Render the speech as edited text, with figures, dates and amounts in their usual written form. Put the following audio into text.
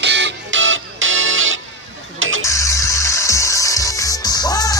(no speech)